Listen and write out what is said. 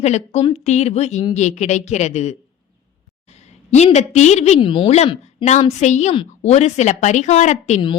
தீர்வு இங்கே கிடைக்கிறது. இந்த தீர்வின் மூலம் நாம் செய்யும் ஒரு சில பரிகாரத்தின்.